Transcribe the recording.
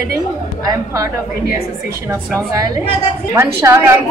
I am part of India Association of Long Island. One shout out.